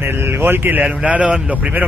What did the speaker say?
El gol que le anularon los primeros